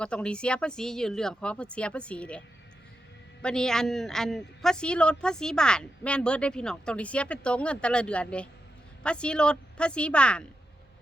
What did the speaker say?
ก็ต้องได้เสียภาษี ยื่นเรื่องขอเสียภาษีเด้ บัดนี้อันภาษีรถ ภาษีบ้าน แม่นเบิดเด้พี่น้อง ต้องได้เสียเป็นโตเงินแต่ละเดือนเด้ ภาษีรถ ภาษีบ้าน